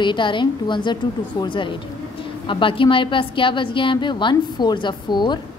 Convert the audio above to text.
8 आ रहे हैं, 2 1 ज़ा 2, 2 4 ज़ा 8। अब बाकी हमारे पास क्या बच गया यहाँ पे, 1 4 ज़ा 4।